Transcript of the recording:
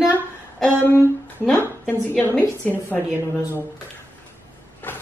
Ne, wenn sie ihre Milchzähne verlieren oder so.